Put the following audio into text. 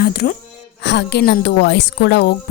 ಆದರು. ಹಾಗೆ ನಂದು ವಾಯ್ಸ್ ಕೂಡ ಹೋಗ್ಬಿಟ್ಟಿದೆ.